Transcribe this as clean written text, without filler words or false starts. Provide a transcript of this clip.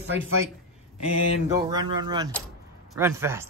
Fight, fight, and go run, run, run. Run fast.